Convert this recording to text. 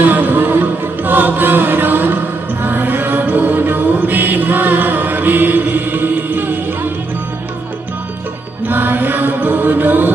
অকারণ মায়াবন বিহারিণী, মায়াবন।